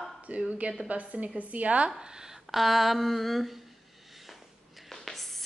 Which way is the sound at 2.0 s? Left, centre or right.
Centre.